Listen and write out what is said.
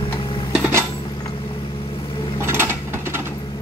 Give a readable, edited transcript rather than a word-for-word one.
(no speech)